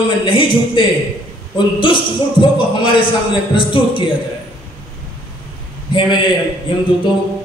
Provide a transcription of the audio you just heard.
में नहीं झुकते, उन दुष्ट मूर्खों को हमारे सामने प्रस्तुत किया जाए। हे मेरे यमदूतों,